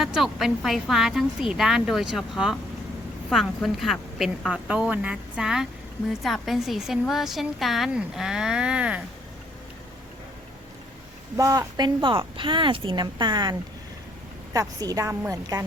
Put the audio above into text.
ระจกเป็นไฟฟ้าทั้ง 4 ด้านโดยเฉพาะ ฝั่งคนขับเป็นออโต้นะจ๊ะ มือจับเป็นสี silver เช่นกัน เบาะเป็นเบาะผ้าสีน้ำตาล กับสีดำเหมือนกัน